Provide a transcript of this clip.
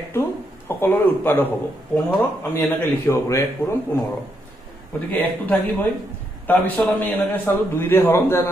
1টো সকলোৰে উৎপাদক হ'ব। 15 আমি এনেকে লিখিব পাৰোঁ, 1 পূৰণ 15। গতিকে 1টো থাকিবই। তাৰপিছত আমি এনেকে চালো, 2ৰে হৰণ যায়।